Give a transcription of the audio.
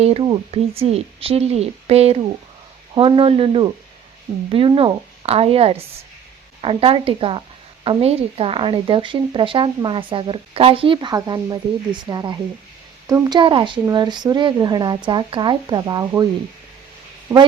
Peru, Fiji, Chile, Peru, Honolulu, Buenos Aires, Antarctica, America आणि दक्षिण प्रशांत महासागर काही भागांमध्ये दिसणार आहे. तुमच्या राशींवर सूर्यग्रहणाचा काय प्रभाव होईल?